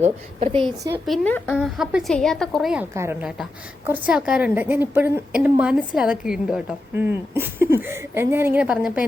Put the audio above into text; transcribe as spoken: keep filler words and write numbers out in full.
പ്രത്യേകിച്ച് പിന്നെ അപ്പം ചെയ്യാത്ത കുറേ ആൾക്കാരുണ്ട് കേട്ടോ. കുറച്ച് ആൾക്കാരുണ്ട്. ഞാൻ ഇപ്പോഴും എന്റെ മനസ്സിൽ അതൊക്കെ ഉണ്ട് കേട്ടോ. ഞാനിങ്ങനെ പറഞ്ഞപ്പോൾ.